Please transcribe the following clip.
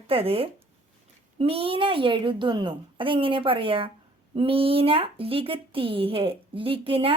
അടുത്തത് മീന എഴുതുന്നു. അതെങ്ങനെ പറയാ? മീന ലിഖ്തീ ഹെ. ലിഖ്ന.